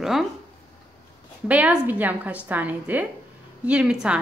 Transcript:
Beyaz bilyem kaç taneydi? 20 tane.